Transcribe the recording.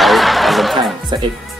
พัดลมช่าง ZX